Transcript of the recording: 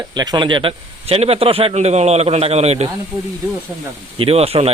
ലക്ഷ്മണൻ ചേട്ടൻ. ചേട്ടൻ ഇപ്പോൾ എത്ര വർഷമായിട്ടുണ്ട് നമ്മൾ ഓലക്കുട ഉണ്ടാക്കാൻ തുടങ്ങിയിട്ട്? ഞാനിപ്പോൾ ഒരു 20 വർഷം ഉണ്ടാക്കുന്നു. 20 വർഷം.